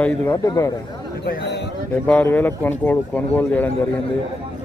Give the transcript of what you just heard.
5 76 76,000 కొనుగోలు చేయడం జరిగింది.